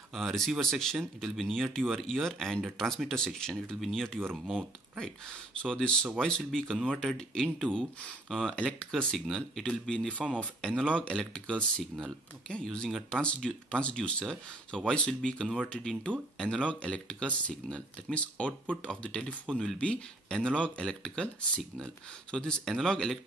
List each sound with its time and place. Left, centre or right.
0.1 s speech: centre
0.6 s speech: centre
19.4 s speech: centre
19.8 s speech: left